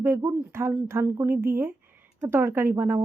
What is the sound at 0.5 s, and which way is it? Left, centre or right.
Speech, right.